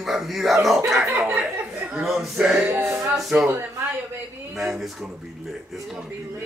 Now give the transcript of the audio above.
Vida loca and all that. You know what I'm saying? So, De Mayo, baby. Man, it's gonna be lit. It's gonna be lit.